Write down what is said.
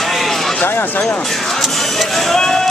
C'est rien, c'est rien.